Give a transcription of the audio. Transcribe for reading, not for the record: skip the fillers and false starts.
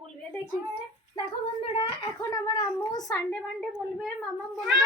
বলবে দেখি। দেখো বন্ধুরা, এখন আমার আম্মু সানডে মানডে বলবে, মামাম বলে।